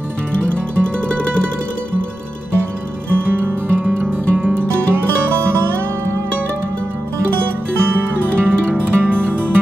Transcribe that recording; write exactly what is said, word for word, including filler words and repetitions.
(no speech)